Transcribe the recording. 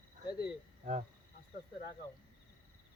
হ্যাঁ। আস্তে আস্তে রাখাও।